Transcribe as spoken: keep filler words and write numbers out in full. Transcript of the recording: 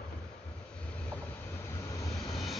(no speech)